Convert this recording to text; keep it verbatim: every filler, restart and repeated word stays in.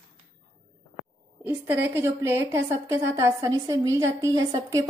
इस तरह के जो प्लेट है सबके साथ आसानी से मिल जाती है, सबके।